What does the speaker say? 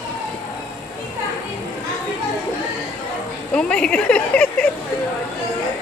Oh my God.